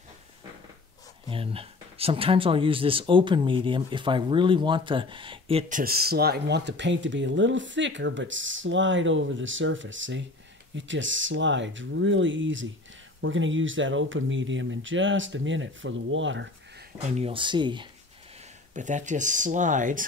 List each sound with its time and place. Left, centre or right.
1.3 s speech: right
17.2 s speech: right
18.8 s speech: right